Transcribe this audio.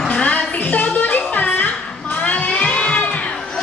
สิงโตตัวที่สามมาแล้ว